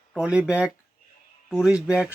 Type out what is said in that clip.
Trolley bag, tourist bag.